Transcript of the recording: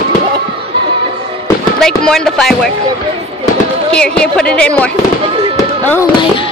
Like more in the firework. Here, put it in more. Oh my god.